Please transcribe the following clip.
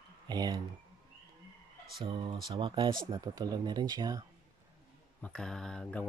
Ayan. So sa wakas, natutulog na rin siya. Makagawa.